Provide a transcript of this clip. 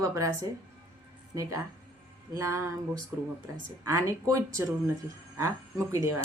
વપરાશે ને એક આ લાંબો સ્ક્રૂ વપરાશે. આની કોઈ જ જરૂર નથી, આ મૂકી દેવાનું.